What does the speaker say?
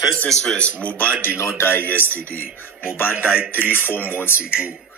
First things first, Mohbad did not die yesterday. Mohbad died 3-4 months ago.